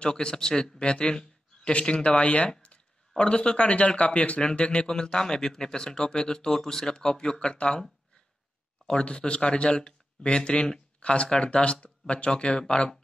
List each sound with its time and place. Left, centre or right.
0.0 s a man's voice: centre
8.8 s speech: centre